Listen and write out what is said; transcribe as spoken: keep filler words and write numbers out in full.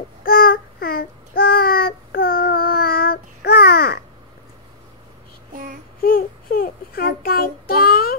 こはこここ。ふふはかて。